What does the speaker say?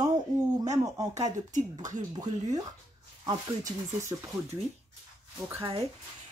Ou même en cas de petite brûlure, on peut utiliser ce produit. Ok.